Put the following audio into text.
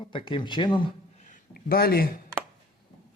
От таким чином. Далі.